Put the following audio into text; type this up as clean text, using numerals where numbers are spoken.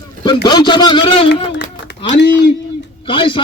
पण भाऊच्या मागं राहू आणि काय.